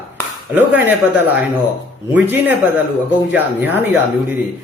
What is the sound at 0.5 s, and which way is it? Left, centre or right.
A man's voice, centre.